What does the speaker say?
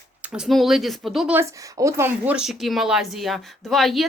Snow Lady сподобалась. А от вам горщики Малайзія. Два є.